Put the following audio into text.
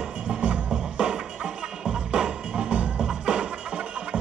(no speech)